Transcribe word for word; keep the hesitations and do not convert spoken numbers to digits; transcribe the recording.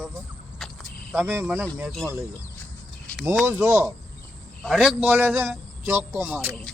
તમે મને મેચમાં લઈ લો. હું જો હરેક બોલે છે ને ચોક્કો મારો.